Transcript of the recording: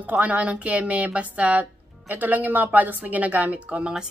Kung ano-anong keme, basta ito lang yung mga products na ginagamit ko, mga